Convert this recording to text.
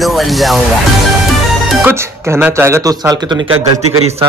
बन जाऊंगा। कुछ कहना चाहेगा तो उस साल के तूने क्या गलती करी इस साल?